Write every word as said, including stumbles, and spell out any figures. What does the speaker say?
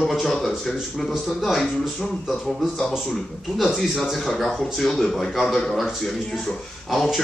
ჩაატარეს ხელისუფლებასთან და აიძულეს, რომ დათმობაზე წამოსულიყვნენ. თუნდაც ის, რაც ეხლა განხორციელდება, აი კარდაკარ აქცია იმისთვის, რომ ამორჩე.